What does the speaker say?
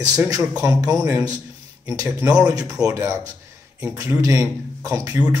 Essential components in technology products, including computers.